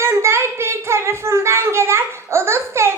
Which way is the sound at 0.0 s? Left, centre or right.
Right.